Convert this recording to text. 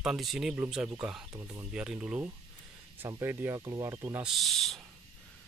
Di sini belum saya buka teman-teman, biarin dulu sampai dia keluar tunas.